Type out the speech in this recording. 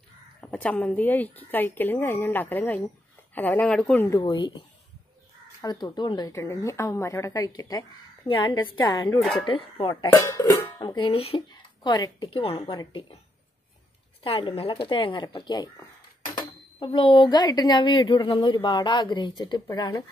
അപ്പോൾ ചമ്മന്തി കഴിക്കലും കഴിഞ്ഞ് ഉണ്ടാക്കലും കഴിഞ്ഞ് അതവൻ അങ്ങോട്ട് കൊണ്ടുപോയി, അകത്തോട്ട് കൊണ്ടുപോയിട്ടുണ്ട്. ഇനി അവന്മാരവിടെ കഴിക്കട്ടെ. ഞാൻ എന്റെ സ്റ്റാൻഡ് കൊടുത്തിട്ട് പോട്ടെ. നമുക്കിനി കൊരട്ടിക്ക് പോകണം. കൊരട്ടി സ്റ്റാൻഡ് മേലൊക്കെ തേങ്ങരപ്പൊക്കെ ആയി. അപ്പോൾ വ്ളോഗായിട്ട് ഞാൻ വീഡിയോ ഇടണമെന്ന് ഒരുപാട് ആഗ്രഹിച്ചിട്ട് ഇപ്പോഴാണ്.